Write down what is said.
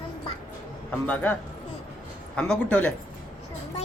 आंबा का? आंबा कुठे ठेवल्या?